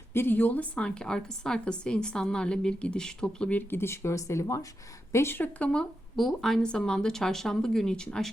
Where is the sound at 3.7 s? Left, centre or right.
Left.